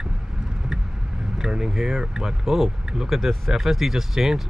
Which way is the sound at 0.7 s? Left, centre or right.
Centre.